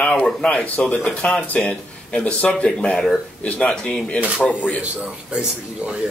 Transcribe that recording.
Hour of night so that the content and the subject matter is not deemed inappropriate. Yeah, so basically you're gonna hear.